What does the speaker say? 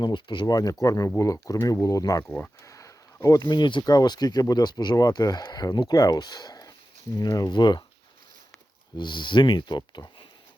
Споживання кормів було однаково. А от мені цікаво, скільки буде споживати нуклеус в зимі. Тобто.